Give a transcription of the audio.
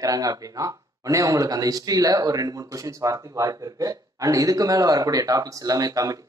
அப்படின்னா உடனே உங்களுக்கு அந்த ஹிஸ்ட்ரியில் ஒரு 2-3 கொஷின்ஸ் வரதுக்கு வாய்ப்பு இருக்குது. அண்ட் இதுக்கு மேலே வரக்கூடிய டாபிக்ஸ் எல்லாமே கமிட்டி.